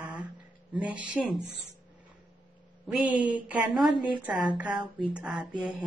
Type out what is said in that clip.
Are machines. We cannot lift our car with our bare hands.